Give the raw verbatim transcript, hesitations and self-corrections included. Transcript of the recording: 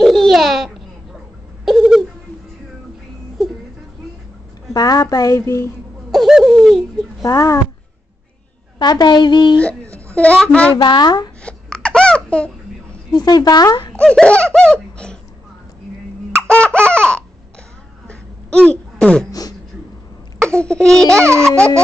Yeah. Bye, baby. Bye. Bye, baby. You say bye? You say bye?